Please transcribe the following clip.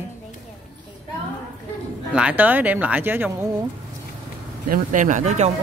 Lại tới đem lại chứ cho ông uống. Đem lại tới cho ông.